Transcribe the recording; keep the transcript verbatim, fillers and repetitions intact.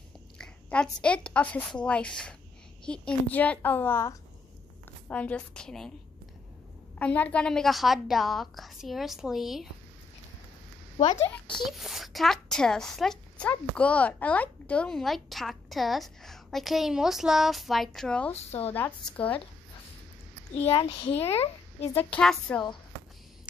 That's it of his life. He injured a lot. I'm just kidding. I'm not gonna make a hot dog. Seriously. Why do you keep cactus? Like, it's not good. I like don't like cactus. Like, I most love white rose, so that's good. And here is the castle.